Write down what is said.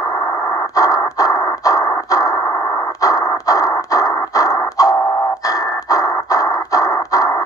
(no speech)